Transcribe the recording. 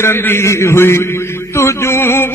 ڪرندي هئي تنهنجون.